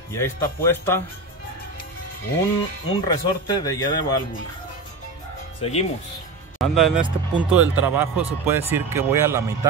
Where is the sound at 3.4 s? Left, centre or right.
Centre.